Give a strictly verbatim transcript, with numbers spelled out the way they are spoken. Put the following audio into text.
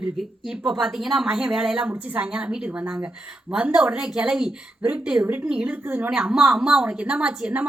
இருக்கு. இப்போ பார்த்தீங்கன்னா மகன் வேலையெல்லாம் முடிச்சு சாயங்காலம் வீட்டுக்கு வந்தாங்க. வந்த உடனே கிளவி விருட்டு விருட்டுன்னு இழுக்குதுன்னொடனே, அம்மா அம்மா உனக்கு என்னமாச்சு என்னம்மா?